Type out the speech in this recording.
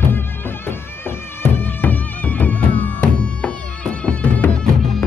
(no speech)